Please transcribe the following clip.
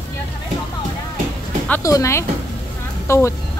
เอาตูดไหม ตูด